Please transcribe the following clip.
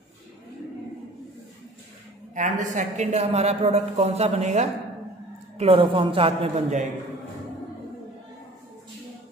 And second हमारा product कौन सा बनेगा, क्लोरोफॉर्म साथ में बन जाएगा।